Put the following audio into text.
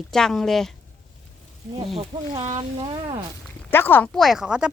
จังเลย เนี่ยเขาก็งามนะ เจ้าของป่วยเขาก็จะ